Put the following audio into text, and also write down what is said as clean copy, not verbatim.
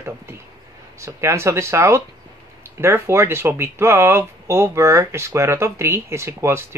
Of 3. So cancel this out. Therefore, this will be 12 over square root of 3 is equals to